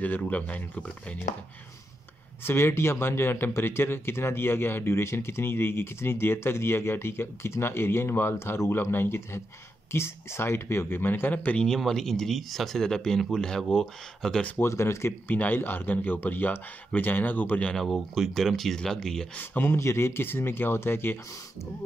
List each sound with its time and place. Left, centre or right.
0.0 s speech: left
2.4 s speech: left
11.6 s speech: centre
14.6 s speech: left
15.2 s speech: left
17.7 s speech: centre
19.3 s speech: left